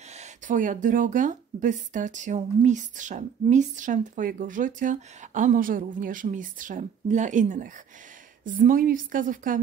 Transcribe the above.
Twoja droga, by stać się mistrzem, mistrzem Twojego życia, a może również mistrzem dla innych. Z moimi wskazówkami.